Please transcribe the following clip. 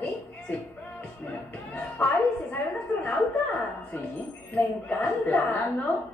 Sí, mira. ¡Ay, se sale un astronauta! Sí. ¡Me encanta! Estoy hablando.